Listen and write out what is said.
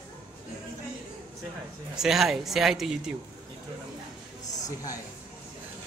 Say hi, say hi. Say hi, say hi to YouTube. Say hi.